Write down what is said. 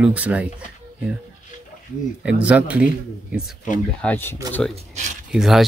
Looks like, yeah. Exactly, it's from the hatching. So he's hatching.